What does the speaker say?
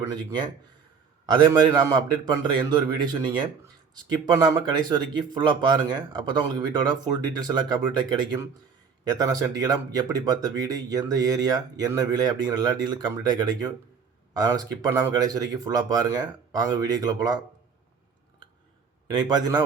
பண்ணி வச்சுக்கோங்க. அதே மாதிரி நாம் அப்டேட் பண்ணுற எந்த ஒரு வீடியோஸும் நீங்கள் ஸ்கிப் பண்ணாமல் கடைசி வரைக்கும் ஃபுல்லாக பாருங்கள். அப்போ தான் உங்களுக்கு வீட்டோட ஃபுல் டீட்டெயில்ஸ் எல்லாம் கம்ப்ளீட்டாக கிடைக்கும். எத்தனை சென்ட் இடம், எப்படி பார்த்த வீடு, எந்த ஏரியா, என்ன விலை அப்படிங்கிற எல்லா டீட்டெயிலும் கம்ப்ளீட்டாக கிடைக்கும். அதனால் ஸ்கிப் பண்ணாமல் கடைசி வரைக்கும் ஃபுல்லாக பாருங்கள். வாங்க வீடியோக்குள்ளே போகலாம். இன்றைக்கி பார்த்தீங்கன்னா